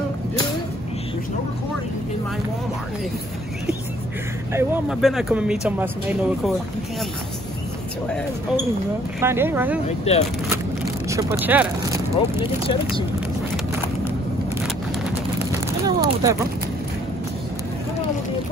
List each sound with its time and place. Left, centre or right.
4.5 s speech: centre
9.2 s speech: centre
9.8 s speech: centre
11.1 s speech: centre
12.4 s speech: centre
15.8 s a sound: centre